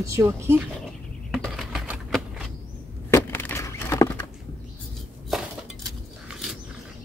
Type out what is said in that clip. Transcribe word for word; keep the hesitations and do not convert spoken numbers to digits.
Aqui.